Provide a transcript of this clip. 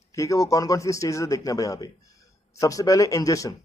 ठीक है, वो कौन कौन सी स्टेजेस देखते हैं यहाँ पे। सबसे पहले इंजेशन।